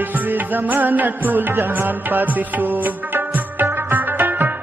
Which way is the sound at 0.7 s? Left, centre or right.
Right.